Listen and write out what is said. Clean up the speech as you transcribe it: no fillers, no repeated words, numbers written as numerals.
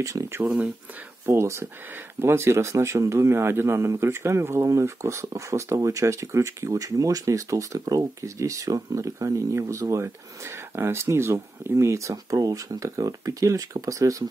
Черные полосы. Балансир оснащен двумя одинарными крючками в головной и в хвостовой части. Крючки очень мощные, из толстой проволоки. Здесь все нареканий не вызывает. Снизу имеется проволочная такая вот петелечка, посредством